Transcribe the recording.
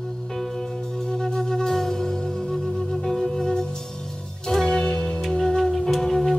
(no speech)